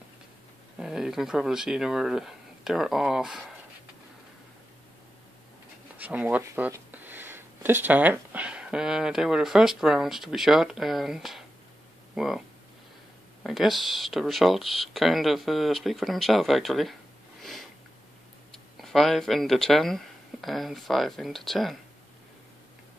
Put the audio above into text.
You can probably see they were off somewhat, but this time they were the first rounds to be shot, and well, I guess the results kind of speak for themselves actually. 5 in the 10 and 5 in the 10.